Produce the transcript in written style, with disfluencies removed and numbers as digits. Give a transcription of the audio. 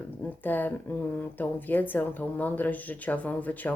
tą wiedzę, tą mądrość życiową wyciągnąć.